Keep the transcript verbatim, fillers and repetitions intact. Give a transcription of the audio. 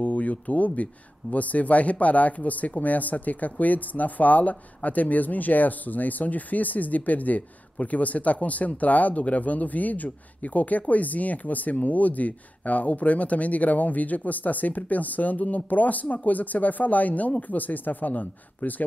YouTube, você vai reparar que você começa a ter cacoetes na fala, até mesmo em gestos, né? E são difíceis de perder, porque você está concentrado gravando vídeo e qualquer coisinha que você mude, ah, o problema também de gravar um vídeo é que você está sempre pensando na próxima coisa que você vai falar e não no que você está falando. Por isso que é